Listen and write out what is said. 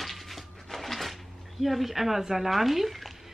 Hier habe ich einmal Salami.